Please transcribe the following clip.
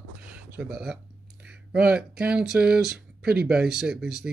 Sorry about that. Right, counters, pretty basic, because